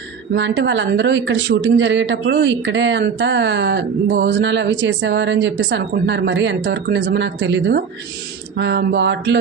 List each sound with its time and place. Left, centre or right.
0.3 s a woman's voice: right